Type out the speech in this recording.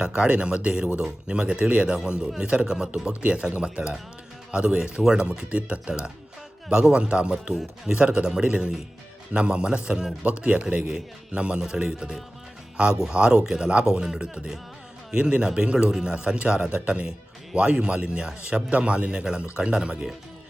ಕಾಡಿನ ಮಧ್ಯೆ ಇರುವುದು ನಿಮಗೆ ತಿಳಿಯದ ಒಂದು ನಿಸರ್ಗ ಮತ್ತು ಭಕ್ತಿಯ ಸಂಗಮ ಸ್ಥಳ. ಅದುವೇ ಸುವರ್ಣಮುಖಿ ತೀರ್ಥಸ್ಥಳ. ಭಗವಂತ ಮತ್ತು ನಿಸರ್ಗದ ಮಡಿಲಿನಲ್ಲಿ ನಮ್ಮ ಮನಸ್ಸನ್ನು ಭಕ್ತಿಯ ಕಡೆಗೆ ನಮ್ಮನ್ನು ಸೆಳೆಯುತ್ತದೆ ಹಾಗೂ ಆರೋಗ್ಯದ ಲಾಭವನ್ನು ನೀಡುತ್ತದೆ. ಇಂದಿನ ಬೆಂಗಳೂರಿನ ಸಂಚಾರ ದಟ್ಟಣೆ, ವಾಯು ಮಾಲಿನ್ಯ, ಶಬ್ದ ಮಾಲಿನ್ಯಗಳನ್ನು ಕಂಡ ನಮಗೆ.